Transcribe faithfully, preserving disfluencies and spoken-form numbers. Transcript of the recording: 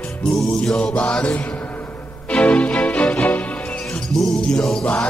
Move your body. Move your body.